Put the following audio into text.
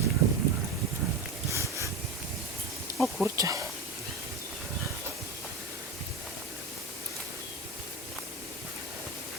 O kurczę.